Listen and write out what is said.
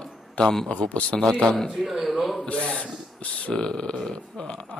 Там Рупа Санатан с